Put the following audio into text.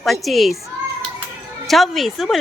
25, 26. શું બોલ?